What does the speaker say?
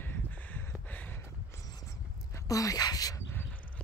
Oh my gosh.